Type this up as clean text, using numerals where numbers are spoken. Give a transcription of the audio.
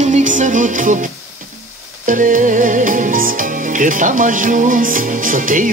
Mic sărut copilăresc, cât am ajuns să te.